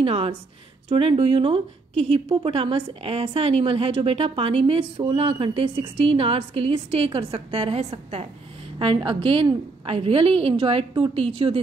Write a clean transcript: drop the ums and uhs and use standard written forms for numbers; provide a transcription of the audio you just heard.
Hours. Student, do you know कि hippopotamus ऐसा animal है जो बेटा पानी में 16 घंटे 16 आवर्स के लिए स्टे कर सकता है, रह सकता है। And again I really enjoyed to teach you this.